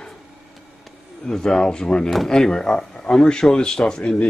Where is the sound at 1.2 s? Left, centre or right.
Centre.